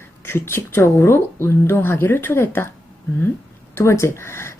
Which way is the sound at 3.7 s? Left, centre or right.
Left.